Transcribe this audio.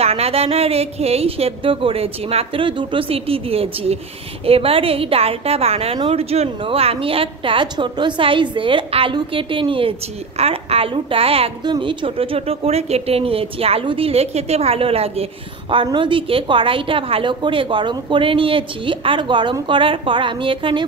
দানা দানা রেখেই সেদ্ধ করেছি, মাত্র দুটো সিটি দিয়েছি। এবার এই ডালটা বানানোর জন্য আমি একটা ছোট সাইজের আলু কেটে নিয়েছি, আর আলুটা একদমই ছোট ছোট করে কেটে নিয়েছি। আলু দিলে খেতে ভালো লাগে। অন্যদিকে কড়াইটা ভালো করে গরম করে নিয়েছি, আর গরম করার পর আমি এখানে